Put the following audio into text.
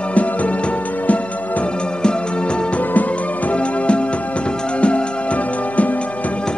(no speech)